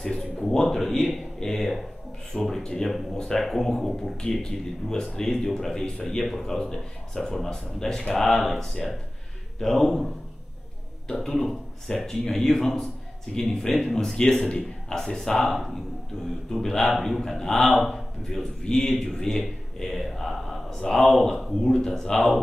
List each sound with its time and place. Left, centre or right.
0.0 s a sound: centre
0.5 s speech: centre
2.6 s speech: centre
3.4 s speech: centre
11.1 s speech: centre
16.9 s speech: centre
17.2 s speech: centre